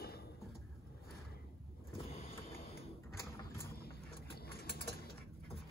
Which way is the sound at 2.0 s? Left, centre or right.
Left.